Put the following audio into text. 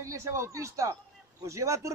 Iglesia Bautista. Pues lleva tu